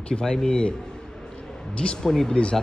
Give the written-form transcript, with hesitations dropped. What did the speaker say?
Que vai me disponibilizar.